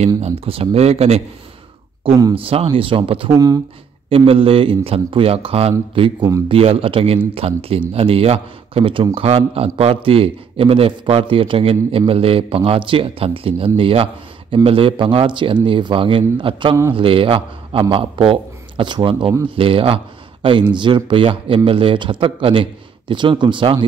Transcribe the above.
An khawsa mek a ni. Kum 2013 MLA inthlanpuiah khan Tuikum bial atangin thlantlin a ni a, khami tum khan an party MNF party atangin MLA panga chiah thlantlin an ni a, MLA panga chiah an nih vangin a tang hle a, amah pawh a chhuanawm hle a, a inzir peih a, MLA tha tak a ni. Tichuan kum.